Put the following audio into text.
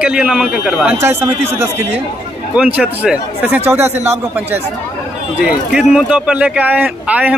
के लिए नामांकन करवाए? पंचायत समिति सदस्य के लिए। कौन क्षेत्र से? सेक्शन 14 से, लालगांव पंचायत से। जी, किस मुद्दों पर लेके आए हैं?